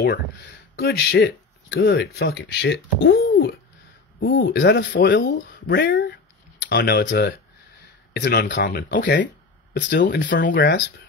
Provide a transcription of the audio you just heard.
Good shit. Good fucking shit. Ooh! Ooh, is that a foil rare? Oh no, it's an uncommon. Okay. But still, Infernal Grasp.